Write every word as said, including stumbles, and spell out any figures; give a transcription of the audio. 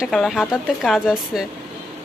Colour, হাতাতে কাজ আছে।